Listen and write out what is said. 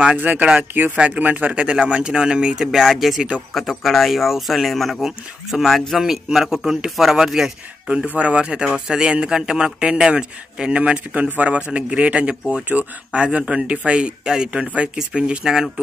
Maximum ఇక్కడ queue fragments వరకు అయితే ఇలా మంచిగా ఉన్నాయి. మిగతా బ్యాట్ చేసి తొక్క తొక్కడ ఇవి అవసరం లేదు మనకు. సో మాక్సిమం మనకు 24 hours guys, 24 hours అయితే వస్తుంది. ఎందుకంటే మనకు 10 డైమండ్స్, 10 డైమండ్స్కి 24 అవర్స్ అంటే గ్రేట్ అని చెప్పుకోవచ్చు. మాక్సిమం 25, అది 25కి స్పిన్ చేసినా కానీ.